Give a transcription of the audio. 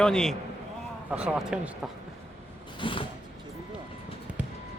태현이. 아하, 태현이 좋다.